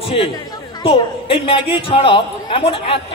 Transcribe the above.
তো এই ম্যাগি ছাড়াও এমন।